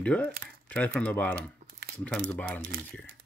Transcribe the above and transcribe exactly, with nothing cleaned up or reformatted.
Do it? Try from the bottom. Sometimes the bottom's easier.